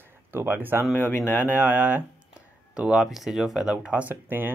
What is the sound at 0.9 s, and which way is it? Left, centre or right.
Speech, left.